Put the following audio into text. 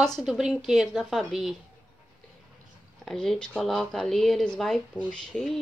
Gosto do brinquedo da Fabi. A gente coloca ali, eles vai e puxa.